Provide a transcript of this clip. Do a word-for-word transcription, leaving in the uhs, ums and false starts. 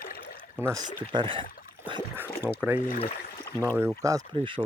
У нас тепер на Україні новий указ прийшов.